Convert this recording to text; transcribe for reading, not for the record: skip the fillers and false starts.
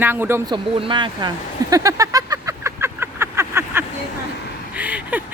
นางอุดมสมบูรณ์มากค่ะ